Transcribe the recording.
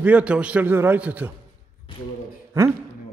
Bijete, hoćete li da radite to? Ko da radi? Hm?